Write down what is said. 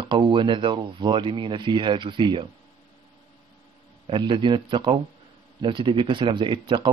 اتقوا ونذروا الظالمين فيها جثيا. الذين اتقوا، نبتدئ بكسر الهمزة، اتقوا.